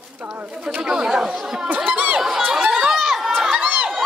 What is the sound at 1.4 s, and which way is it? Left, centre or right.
Speech, centre.